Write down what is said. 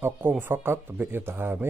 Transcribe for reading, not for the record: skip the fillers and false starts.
أقوم فقط بإطعامه.